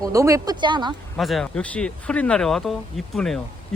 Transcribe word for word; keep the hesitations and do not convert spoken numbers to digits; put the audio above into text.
너무 예쁘지 않아? 맞아요. 역시 흐린 날에 와도 이쁘네요.